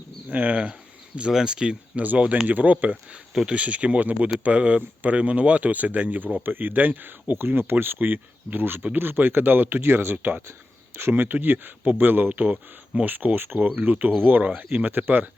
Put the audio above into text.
Зеленський назвав День Європи, то трішечки можна буде перейменувати оцей День Європи і День україно-польської дружби. Дружба, яка дала тоді результат, що ми тоді побили ото московського лютого ворога, і ми тепер.